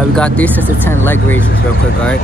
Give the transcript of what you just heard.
We got 3 sets of 10 leg raises real quick, all right?